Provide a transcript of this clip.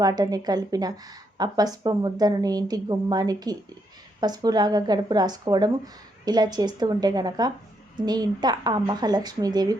వాటర్ని కలిపిన ఆ పసుపు ముద్దను నీ ఇంటి గుమ్మానికి పసుపులాగా గడుపు రాసుకోవడము, ఇలా చేస్తూ ఉంటే గనక నీ ఇంట ఆ మహాలక్ష్మీదేవి.